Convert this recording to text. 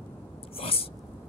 Was?